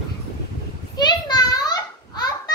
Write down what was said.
His mouth open.